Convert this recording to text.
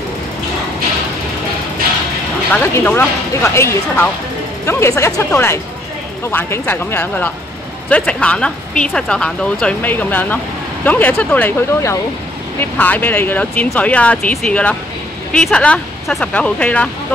大家見到啦，呢個 A2出口。咁其實一出到嚟個環境就係咁樣噶啦，所以直行啦，B7就行到最尾咁樣咯。咁其實出到嚟佢都有啲牌俾你嘅，有箭嘴啊指示噶啦。B7啦，79號K啦，都。